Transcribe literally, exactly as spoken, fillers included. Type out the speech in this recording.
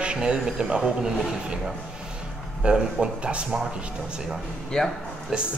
Schnell mit dem erhobenen Mittelfinger. Ähm, und das mag ich da sehr. Ja. Es